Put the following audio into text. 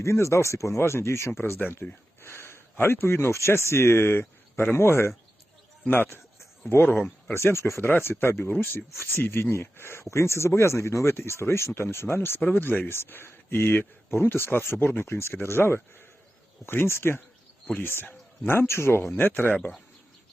Він не здав всі повноваження діючому президентові. А відповідно, в часі перемоги над ворогом Російської Федерації та Білорусі в цій війні українці зобов'язані відновити історичну та національну справедливість і повернути склад Соборної української держави українське Полісся. Нам чужого не треба.